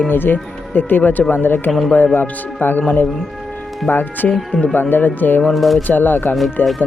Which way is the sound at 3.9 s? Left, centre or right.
Left.